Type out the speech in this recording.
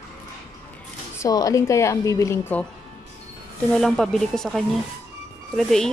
So, alin kaya ang bibiling ko? Ito na lang pabili ko sa kanya. Pwede.